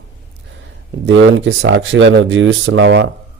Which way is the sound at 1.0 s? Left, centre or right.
Right.